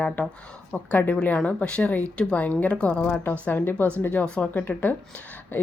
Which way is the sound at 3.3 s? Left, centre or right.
Left.